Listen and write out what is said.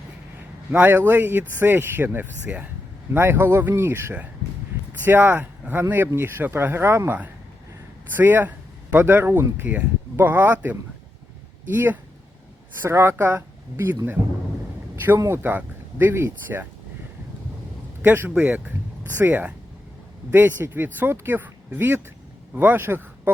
Але і це ще не все. Найголовніше, ця ганебніша програма — це подарунки багатим і срака бідним. Чому так? Дивіться. Кешбек — це 10% від ваших.